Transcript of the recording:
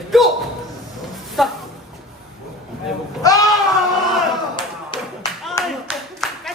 Go!